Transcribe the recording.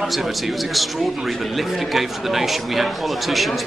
Activity. It was extraordinary, the lift it gave to the nation. We had politicians.